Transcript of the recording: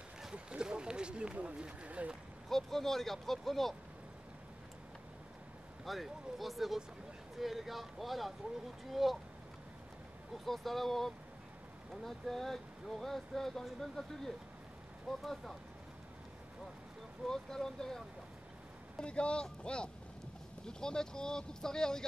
Proprement les gars, proprement. Allez, on prend ses repères les gars. Voilà, sur le retour. Course en slalom. On intègre et on reste dans les mêmes ateliers. Trois passages. Voilà, slalom derrière les gars. Les gars, voilà. 2-3 mètres en course arrière les gars.